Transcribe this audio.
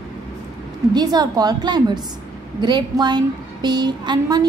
These are called climbers. Grapevine, pea and money.